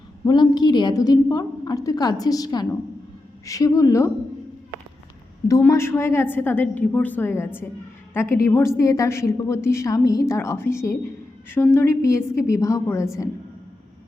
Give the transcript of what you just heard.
বললাম, কী রে, এতদিন পর, আর তুই কাঁদছিস কেন? সে বলল, 2 মাস হয়ে গেছে তাদের ডিভোর্স হয়ে গেছে। তাকে ডিভোর্স দিয়ে তার শিল্পপতি স্বামী তার অফিসে সুন্দরী পিএসকে বিবাহ করেছেন।